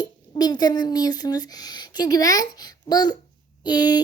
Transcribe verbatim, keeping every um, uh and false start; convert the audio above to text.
beni tanımıyorsunuz. Çünkü ben bal e,